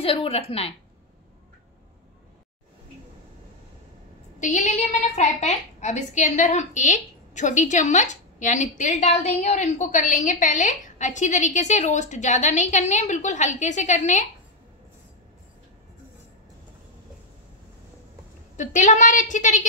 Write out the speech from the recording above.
ज़रूर रखना है। तो ये ले लिया मैंने फ्राई पैन। अब इसके अंदर हम एक छोटी चम्मच यानी तिल डाल देंगे और इनको कर लेंगे पहले अच्छी तरीके से रोस्ट। ज़्यादा नहीं करने हैं, बिल्कुल हल्के से करने हैं। तो तिल हमारे अच्छी तरीके